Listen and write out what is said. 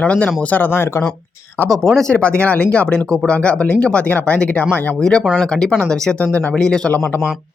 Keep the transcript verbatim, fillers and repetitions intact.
அதனால வந்து நம்ம உஷாராக தான் இருக்கணும். அப்போ புவனேஸ்வரி பார்த்தீங்கன்னா லிங்கம் அப்படின்னு கூப்பிடுவாங்க. அப்போ லிங்கம் பார்த்தீங்கன்னா பயந்துக்கிட்டே, அம்மா என் உயிரே போனாலும் கண்டிப்பாக நான் அந்த விஷயத்தை வந்து நான் வெளியிலே சொல்ல மாட்டேமா.